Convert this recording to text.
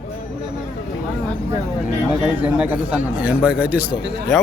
80కి అయితే ఇస్తాను. 80కి అయితే ఇస్తావు.